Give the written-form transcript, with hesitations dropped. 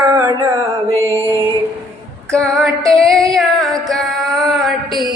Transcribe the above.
ಕಾಣವೇ ಕಾಟೆಯ ಕಾಟಿ.